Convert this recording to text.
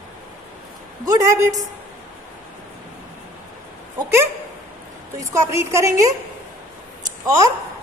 Good habits. Okay, तो इसको आप रीड करेंगे और।